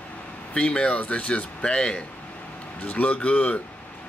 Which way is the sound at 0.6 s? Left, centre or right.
Left.